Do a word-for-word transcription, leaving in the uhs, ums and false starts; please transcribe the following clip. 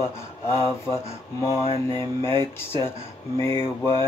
of morning makes me.